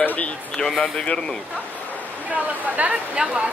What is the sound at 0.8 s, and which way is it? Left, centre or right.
Speech, centre.